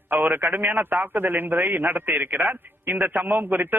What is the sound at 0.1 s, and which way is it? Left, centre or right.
Speech, right.